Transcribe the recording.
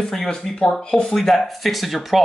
Different USB port. Hopefully that fixes your problem.